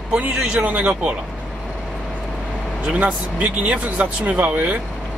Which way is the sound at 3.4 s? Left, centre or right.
Right.